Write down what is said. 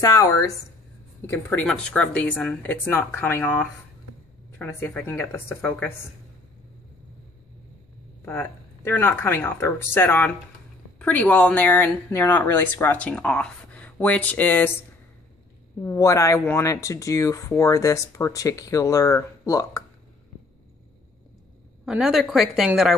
Hours, you can pretty much scrub these and it's not coming off. I'm trying to see if I can get this to focus. But they're not coming off. They're set on pretty well in there and they're not really scratching off, which is what I wanted to do for this particular look. Another quick thing that I